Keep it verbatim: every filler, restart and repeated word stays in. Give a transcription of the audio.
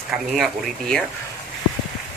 Coming up already, yeah.